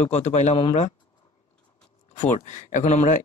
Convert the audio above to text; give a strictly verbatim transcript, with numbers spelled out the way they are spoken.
কত পাইলাম আমরা? ফোর। এখন আমরা।